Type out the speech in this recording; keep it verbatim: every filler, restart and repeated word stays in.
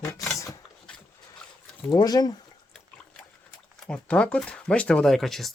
Опс. Ложим. Отак от. Бачите, вода яка чиста.